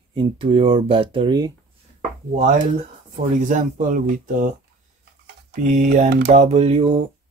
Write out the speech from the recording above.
into your battery, while for example with a PNW.